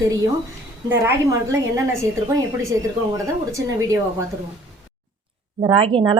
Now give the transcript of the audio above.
தெரியும். இந்த ராகி மால்ட்டில் என்னென்ன சேர்த்துருக்கோம், எப்படி சேர்த்துருக்கோங்கிறத ஒரு சின்ன வீடியோவை பார்த்துருவோம். இந்த ராகியை நல்லா